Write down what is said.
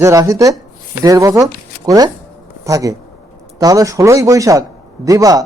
রাশিতে 1.5 বছর করে থাকে। তাহলে 16ই বৈশাখ দিবা।